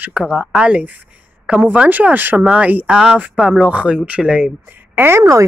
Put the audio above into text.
שקרה. א', כמובן שהאשמה היא אף פעם לא אחריות שלהם. הם לא.